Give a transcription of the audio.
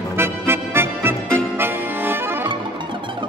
(no speech)